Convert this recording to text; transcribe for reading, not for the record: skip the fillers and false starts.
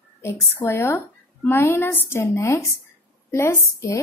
X square minus 10x plus x.